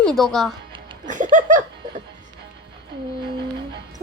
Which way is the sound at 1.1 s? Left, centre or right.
Right.